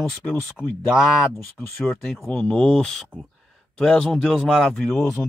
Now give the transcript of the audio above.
Pelos cuidados que o Senhor tem conosco. Tu és um Deus maravilhoso, um